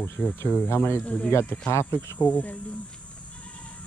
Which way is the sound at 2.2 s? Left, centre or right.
Left.